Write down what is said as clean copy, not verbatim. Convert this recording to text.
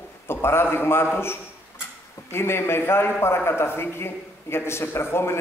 Το παράδειγμά τους είναι η μεγάλη παρακαταθήκη για τις επερχόμενες.